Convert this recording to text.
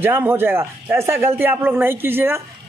जाम हो जाएगा। तो ऐसा गलती आप लोग नहीं कीजिएगा।